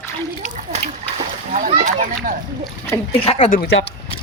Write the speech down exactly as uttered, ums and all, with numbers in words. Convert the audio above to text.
টাকা ধরবো চাপ।